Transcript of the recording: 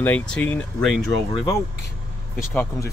18 Range Rover Evoque. This car comes with